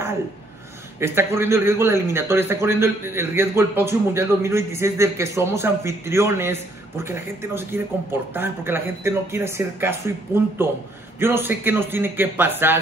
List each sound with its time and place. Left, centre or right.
0.9 s a man's voice: centre